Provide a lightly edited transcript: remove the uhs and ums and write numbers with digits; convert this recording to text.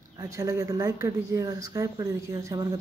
अच्छा लगे तो लाइक कर दीजिएगा, सब्सक्राइब कर दीजिएगा। अच्छा।